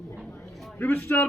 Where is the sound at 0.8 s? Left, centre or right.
Left.